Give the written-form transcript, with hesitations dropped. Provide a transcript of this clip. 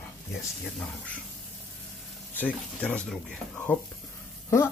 Jest jedno już. Cyk i teraz drugie. Hop. Ha.